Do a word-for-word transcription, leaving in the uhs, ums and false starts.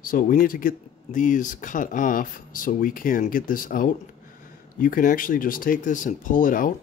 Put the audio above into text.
So we need to get these cut off so we can get this out. You can actually just take this and pull it out.